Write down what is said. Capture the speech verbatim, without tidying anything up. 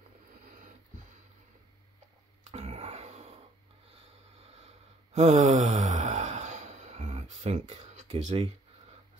I think, Gizzy.